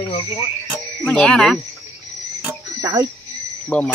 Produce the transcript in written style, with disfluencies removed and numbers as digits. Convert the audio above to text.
Nó nhẹ nè. Trời. Bơm.